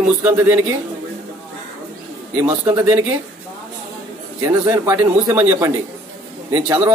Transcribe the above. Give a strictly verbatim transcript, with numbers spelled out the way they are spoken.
ముసుకంత దేనికి? ఈ మసుకంత దేనికి? జనసేన పార్టీని మూసేయమని చెప్పండి. నేను చంద్రబాబు.